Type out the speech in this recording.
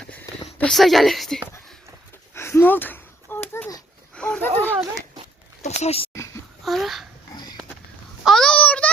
Dostlar gəlirdi. Nə oldu? Oradadır. Oradadır. Dostlar. Ara. Ana orada.